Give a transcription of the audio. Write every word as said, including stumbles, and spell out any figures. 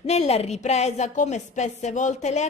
Nella ripresa, come spesse volte le